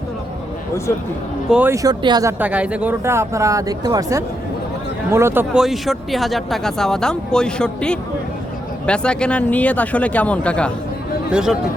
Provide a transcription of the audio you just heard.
65। 65,000 টাকা। এই যে গরুটা আপনারা দেখতে পাচ্ছেন, মূলত 65,000 টাকা চাওয়া দাম, 65। বেচা কেনার নিয়ত আসলে কেমন কাকা? 63।